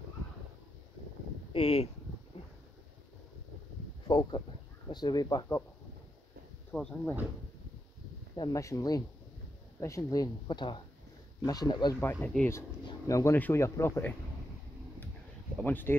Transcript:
Falkirk. This is the way back up towards England. Yeah, Mission Lane. Mission Lane, what a mission it was back in the days. Now I'm going to show you a property I once stayed.